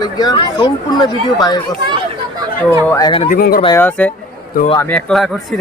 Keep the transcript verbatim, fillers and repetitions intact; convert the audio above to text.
সম্পূর্ণ ভিডিও বাইরে করছে। তো এখানে দীপঙ্কর ভাই আছে, তো আমি একলা করছি।